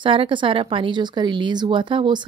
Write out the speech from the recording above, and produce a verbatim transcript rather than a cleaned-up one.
सारा का सारा पानी जो उसका रिलीज़ हुआ था वो।